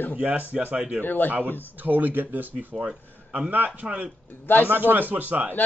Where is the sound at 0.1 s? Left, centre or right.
Right.